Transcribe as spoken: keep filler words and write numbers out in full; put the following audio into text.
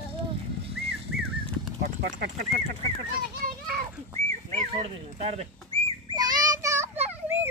Cut cut cut cut cut cut cut cut. नहीं छोड़ दे, उतार दे।